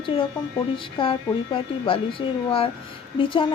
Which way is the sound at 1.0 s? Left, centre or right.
Left.